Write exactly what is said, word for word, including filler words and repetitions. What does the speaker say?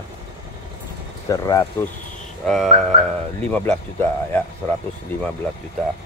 seratus lima belas juta ya, seratus lima belas juta.